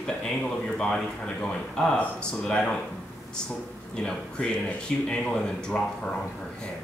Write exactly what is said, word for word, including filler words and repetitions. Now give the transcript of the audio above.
The angle of your body kind of going up so that I don't, you know, create an acute angle and then drop her on her head.